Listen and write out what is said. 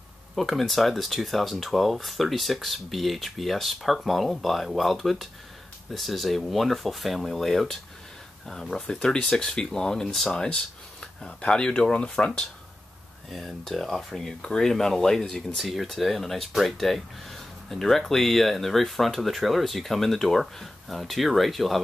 Welcome inside this 2012 36 BHBS park model by Wildwood. This is a wonderful family layout, roughly 36 feet long in size. Patio door on the front, and offering you a great amount of light, as you can see here today on a nice bright day. And directly in the very front of the trailer, as you come in the door, to your right, you'll have